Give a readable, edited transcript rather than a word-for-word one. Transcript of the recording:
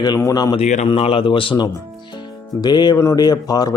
3ஆம் அதிகாரம் 4வது வசனம். தேவனுடைய பார்வை.